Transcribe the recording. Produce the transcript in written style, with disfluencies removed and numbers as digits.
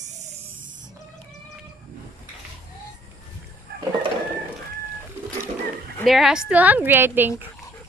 They're still hungry, I think.